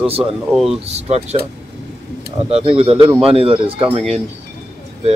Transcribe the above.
Also an old structure, and I think with the little money that is coming in, they